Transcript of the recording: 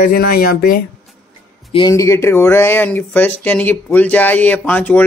ऐसे ना यहाँ पे ये इंडिकेटर हो रहा है, यानी कि फर्स्ट यानी कि फुल चार्ज है 5 वोल्ट।